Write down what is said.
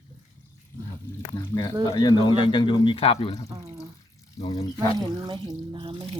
นะครับน้ำเนี่ยยังน้องยังอยู่มีคราบอยู่นะครับ อ๋อ น้องยังมีคราบ ไม่เห็นไม่เห็นนะคะไม่เห็น